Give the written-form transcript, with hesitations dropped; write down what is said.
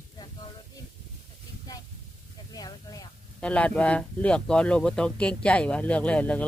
เลือกก่อนรถดิบ่เกรงใจ เลือกแล้วแล้วก็แล้ว ตลาดว่าเลือกก่อนโลด บ่ต้องเกรงใจว่า เลือกแล้วเลือก